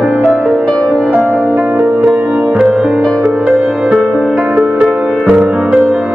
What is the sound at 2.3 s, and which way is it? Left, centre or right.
Music, centre.